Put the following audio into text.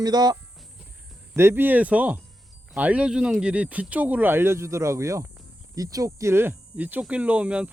입니다. 내비에서 알려주는 길이 뒤쪽으로 알려주더라고요. 이쪽 길로 오면.